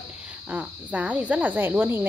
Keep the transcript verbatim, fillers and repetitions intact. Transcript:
À, giá thì rất là rẻ luôn. Hình này.